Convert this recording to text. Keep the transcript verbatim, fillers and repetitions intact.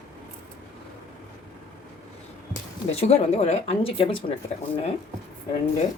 இந்த சுகர் வந்து ஒரு அஞ்சு டேபிள் ஸ்பூன் எடுத்துக்கிறேன். ஒன்று, ரெண்டு.